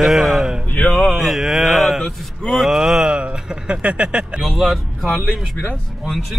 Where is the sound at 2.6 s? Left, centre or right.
Centre.